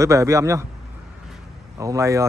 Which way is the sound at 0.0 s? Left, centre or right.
Centre.